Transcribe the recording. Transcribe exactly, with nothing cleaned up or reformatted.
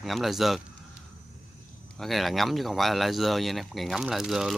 Ngắm laser. Cái này là ngắm chứ không phải là laser nha anh em, này ngắm laser luôn.